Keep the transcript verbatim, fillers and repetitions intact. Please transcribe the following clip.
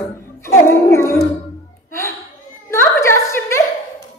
Ne yapacağız şimdi?